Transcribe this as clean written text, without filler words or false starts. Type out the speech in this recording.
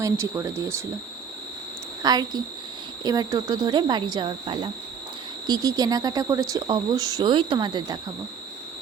Entry করে দিয়েছিল। আর কি, এবার টোটো ধরে বাড়ি যাওয়ার পালা। কী কী কেনাকাটা করেছি অবশ্যই তোমাদের দেখাবো।